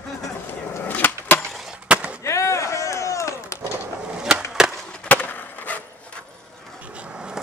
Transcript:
Yeah!